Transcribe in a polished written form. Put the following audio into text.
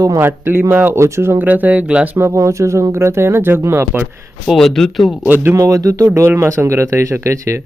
માટલીમાં ઓછું સંગ્રહ થાય, ગ્લાસમાં પણ ઓછું સંગ્રહ થાય અને જગમાં પણ. વધુમાં વધુ તો ડોલમાં સંગ્રહ થઈ શકે છે.